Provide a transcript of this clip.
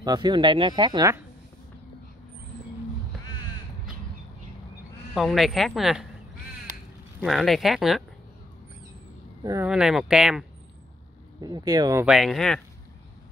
Và phía bên đây nó khác nữa. Con đây khác nữa, mà ở đây khác nữa. Cái này màu cam, kia màu vàng ha.